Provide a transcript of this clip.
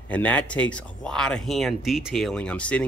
And that takes a lot of hand detailing. I'm sitting